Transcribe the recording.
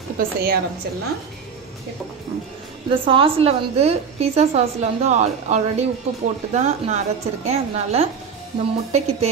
இப்போ செய்ய ஆரம்பிச்சிடலாம். இந்த சாஸில் வந்து பீஸா சாஸில் வந்து ஆல்ரெடி உப்பு போட்டு தான் நான் அரைச்சிருக்கேன். அதனால் இந்த முட்டைக்கு